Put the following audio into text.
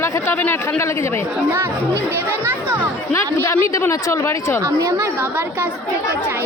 খেতে হবে না, ঠান্ডা লেগে যাবে। না, তুমি দেবে না তো? না, আমি দেবো না, চল বাড়ি চল। আমি আমার বাবার কাছ থেকে চাই।